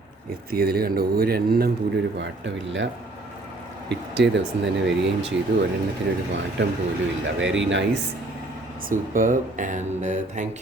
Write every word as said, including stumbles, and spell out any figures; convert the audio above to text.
എത്തിയതിൽ കണ്ടോ, ഒരെണ്ണം പോലും ഒരു വാട്ടമില്ല. പിറ്റേ ദിവസം തന്നെ വരികയും ചെയ്തു. ഒരെണ്ണത്തിനൊരു വാട്ടം പോലും ഇല്ല. Very nice, super, and thank.